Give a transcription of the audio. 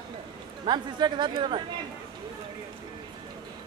Ma'am sister के साथ।